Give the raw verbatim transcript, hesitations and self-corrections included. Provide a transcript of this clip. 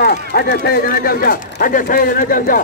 اڄ سيد نجف شاهه، اڄ سيد نجف شاهه.